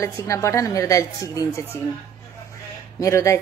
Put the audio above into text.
Chicken पठा न, मेरो दाइले चिकिदिन्छ चिक्न। मेरो दाइ।